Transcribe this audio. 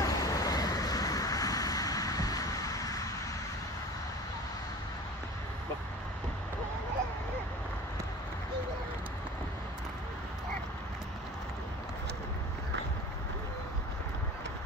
(no speech)